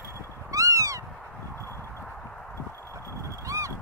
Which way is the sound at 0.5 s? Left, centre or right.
Right.